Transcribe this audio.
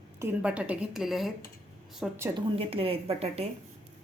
3 बटाटे घेतलेले आहेत, स्वच्छ धुवून घेतलेले आहेत बटाटे.